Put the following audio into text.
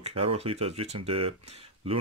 Harold Heath has written the